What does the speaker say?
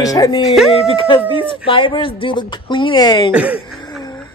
Honey, because these fibers do the cleaning.